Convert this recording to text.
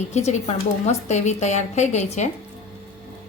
ખીચડી પણ બહુ મસ્ત એવી તૈયાર થઈ ગઈ છે.